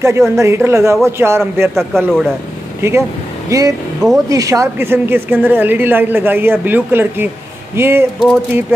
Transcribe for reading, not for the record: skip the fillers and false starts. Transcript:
का जो अंदर हीटर लगा हुआ 4 एम्पेयर तक का लोड है, ठीक है। ये बहुत ही शार्प किस्म की इसके अंदर LED light लगाई है ब्लू कलर की। ये बहुत ही।